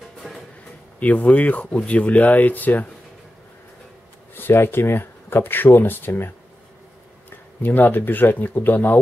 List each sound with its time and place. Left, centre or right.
0.2 s music: centre
0.9 s speech: left
4.4 s speech: left